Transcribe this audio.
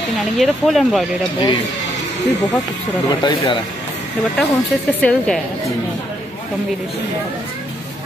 ये तो full embroidered है, बहुत भी बहुत खूबसूरत। दुपट्टा भी प्यारा है। दुपट्टा कौन सा इसका? सिल्क है। कॉम्बिनेशन बहुत अच्छा।